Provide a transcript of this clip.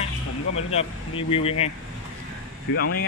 ผมก็ไม่รู้จะรีวิวยังไง ถือเอาง่ายๆ